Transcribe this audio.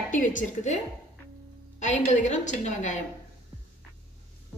தட்டி வச்சிருக்குது. 50 கிராம் சின்ன வெங்காயம்.